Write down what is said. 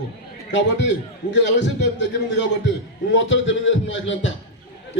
కాబట్టి ఇంకా election time దగ్గర ఉంది కాబట్టి ఇంకొస్తారు తెలుగుదేశం నాయకులంతా.